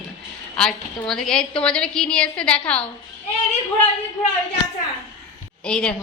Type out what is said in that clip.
আর তোমাদের এই তোমার জন্য কি নিয়ে এসছে দেখাও। এই দেখো।